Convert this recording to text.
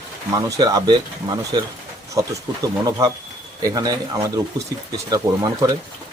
মানুষের আবেগ, মানুষের স্বতঃস্ফূর্ত মনোভাব এখানে আমাদের উপস্থিতিতে সেটা প্রমাণ করে।